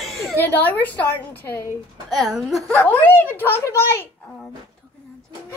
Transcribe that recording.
Yeah, now we're starting to. What were we even talking about? Talking.